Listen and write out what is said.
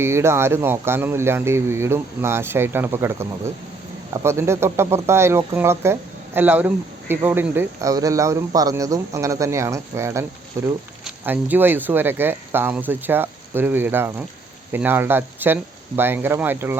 വീട് ആരും നോക്കാനൊന്നും ഇല്ലാണ്ട് ഈ വീടും നാശമായിട്ടാണ് ഇപ്പോൾ കിടക്കുന്നത്. അപ്പോൾ അതിന്റെ തൊട്ടപ്പുറത്തെ അയൽവക്കങ്ങളൊക്കെ എല്ലാവരും ഇപ്പോൾ ഇവിടെ ഉണ്ട്. അവരെല്ലാവരും പറഞ്ഞതും അങ്ങനെ തന്നെയാണ്. വേടൻ ഒരു 5 വയസ്സ് വരെയൊക്കെ താമസിച്ച ഒരു വീടാണ്. പിന്നെ ആളുടെ അച്ഛൻ ഭയങ്കരമായിട്ടുള്ള.